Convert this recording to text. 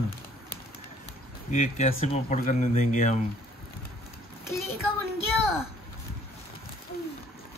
ये कैसे पापड़ करने देंगे हम? क्ले का बन गया।